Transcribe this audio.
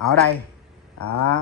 Ở đây. Đó.